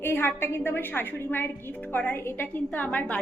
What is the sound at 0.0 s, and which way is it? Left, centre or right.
A woman's voice, left.